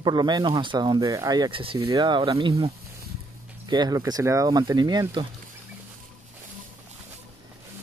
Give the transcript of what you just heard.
Por lo menos hasta donde hay accesibilidad ahora mismo, que es lo que se le ha dado mantenimiento.